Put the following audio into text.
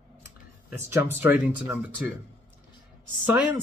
Let's jump straight into number 2. Science.